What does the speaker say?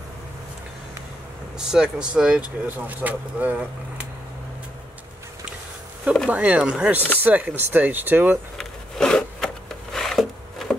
The second stage goes on top of that. Bam! There's the second stage to it.